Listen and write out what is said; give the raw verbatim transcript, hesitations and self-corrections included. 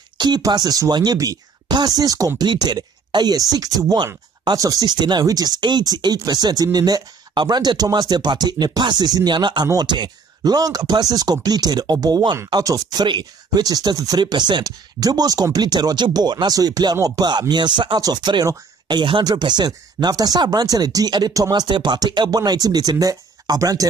Key passes wanyɛ bi. Passes completed ɛyɛ sixty-one out of sixty-nine, which is eighty-eight percent. Ne nɛ aberante Thomas Partey ne passes ni ana ano ɔten. Long passes completed, ɔbɔ one out of three, which is thirty-three percent. Dribbles completed, ɔgye ball na so yɛ player no ɔba mmiɛnsa out of three no ɛyɛ hundred percent. Na after sɛ aberante ne din ɛde Thomas Partey ɛbɔ ninety minutes, nnɛ aberante.